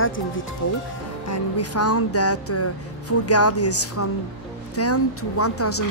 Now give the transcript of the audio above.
In vitro, and we found that FoodGuard is from 10 to 1,000